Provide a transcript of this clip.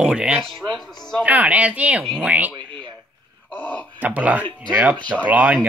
Oh, there. Best friends with someone. Oh, there's you. Wait. Over here. Oh, The blind. Yep, the blind.